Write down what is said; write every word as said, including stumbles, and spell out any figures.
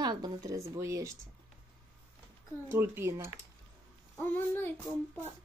Galbenă trebuie să voiești. Tulpina. Amândoi compa.